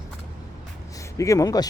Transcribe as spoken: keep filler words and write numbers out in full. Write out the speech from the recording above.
이게 뭔가.